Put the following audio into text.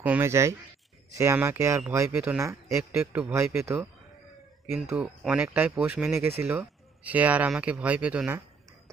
কমে যায়। সে আমাকে আর ভয় পেত না, একটু একটু ভয় পেত, কিন্তু অনেকটাই পোষ মেনে গেছিলো, সে আর আমাকে ভয় পেত না।